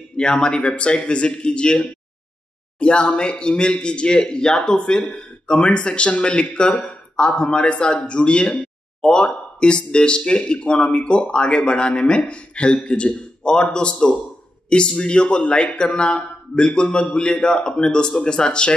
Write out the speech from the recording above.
या हमारी website visit कीजिए या हमें ईमेल कीजिए या तो फिर कमेंट सेक्शन में लिखकर आप हमारे साथ जुड़िए और इस देश के इकोनॉमी को आगे बढ़ाने में हेल्प कीजिए। और दोस्तों, इस वीडियो को लाइक करना बिल्कुल मत भूलिएगा, अपने दोस्तों के साथ शेयर।